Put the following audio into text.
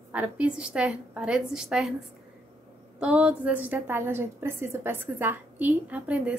Para piso externo, paredes externas, todos esses detalhes a gente precisa pesquisar e aprender.